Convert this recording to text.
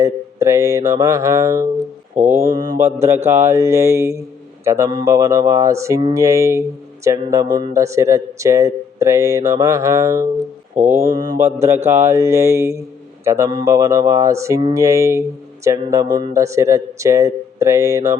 త్రే నమః. ఓం భద్రకాళ్యై కదంబవనవాసిన్యై చండముండశిరచ్ఛేత్రే నమః. ఓం భద్రకాళ్యై కదంబవనవాసిన్యై చండముండశిరచ్ఛేత్రే నమః.